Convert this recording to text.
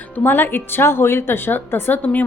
तुम्हाला इच्छा होईल तसं तुम्ही.